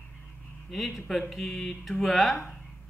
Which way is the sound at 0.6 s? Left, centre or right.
Centre.